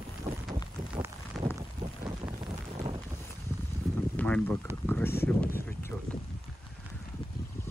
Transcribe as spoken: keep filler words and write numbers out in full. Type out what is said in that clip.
Мельба как красиво цветет.